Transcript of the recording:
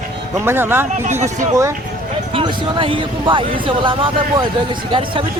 গম পাইছা না? কি কি কৰিছে কয়? কি কৈছে মানে, সি কোনোবা আহি আছে বোলে, আমাৰ তাতে বহি থৈ গৈছে গাড়ীৰ চাবিটো।